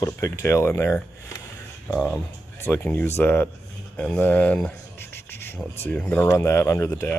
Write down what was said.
Put a pigtail in there so I can use that. And then, let's see, I'm going to run that under the dash.